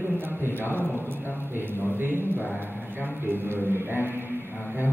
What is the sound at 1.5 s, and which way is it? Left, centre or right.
Speech, right.